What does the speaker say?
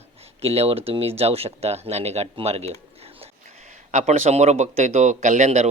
किल्ल्यावर तुम्ही जाऊ शकता नाणेघाट मार्गे. आपण समोर बघतोय तो कल्याण.